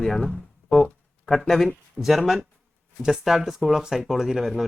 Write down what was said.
അപ്പോൾ Kurt Lewin German Gestalt school of സൈക്കോളജിയിൽ വരുന്ന.